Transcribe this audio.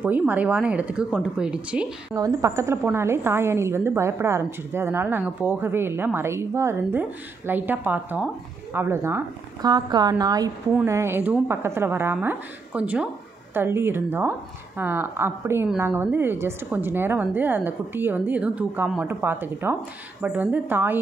போய் மறைவான இடத்துக்கு கொண்டு போயிடுச்சு. நாங்கள் வந்து பக்கத்தில் போனாலே தாய் அணில் வந்து பயப்பட ஆரம்பிச்சிடுது. அதனால் நாங்கள் போகவே இல்லை. மறைவாக இருந்து லைட்டாக பார்த்தோம், அவ்வளோதான். காக்கா, நாய், பூனை எதுவும் பக்கத்தில் வராமல் கொஞ்சம் தள்ளி இருந்தோம். அப்படி நாங்கள் வந்து ஜஸ்ட்டு கொஞ்சம் நேரம் வந்து அந்த குட்டியை வந்து எதுவும் தூக்காமல் மட்டும் பார்த்துக்கிட்டோம். பட் வந்து தாய்.